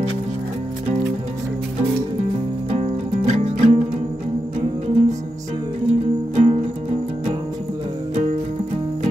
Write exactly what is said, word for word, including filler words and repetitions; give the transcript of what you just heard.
Love so real, love sincere. I'm so glad.